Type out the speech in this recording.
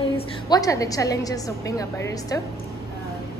What are the challenges of being a barista?